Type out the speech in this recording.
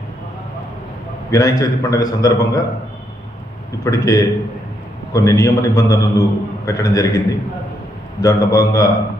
వినాయక చవితి పండుగ సందర్భంగా ఇప్పటికే కొన్ని నియమ నిబంధనలు పెట్టడం జరిగింది. దాంట్లో భాగంగా.